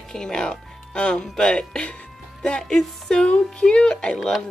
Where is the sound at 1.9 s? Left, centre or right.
Left.